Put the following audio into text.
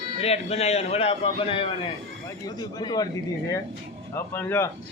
Bread બનાવ્યા ને વડાપાવ બનાવ્યા ને ભાજી બધું ફૂટવાડ દીધી છે. હવે પણ જો.